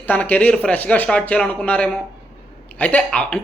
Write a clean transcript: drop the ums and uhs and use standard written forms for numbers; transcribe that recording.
తన కెరీర్ ఫ్రెష్గా స్టార్ట్ చేయాలనుకున్నారేమో. అయితే అంటే.